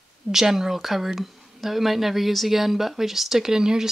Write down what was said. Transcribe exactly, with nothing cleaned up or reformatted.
General cupboard that we might never use again, but we just stick it in here just